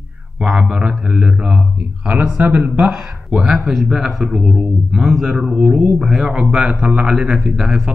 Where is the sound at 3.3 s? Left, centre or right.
Centre.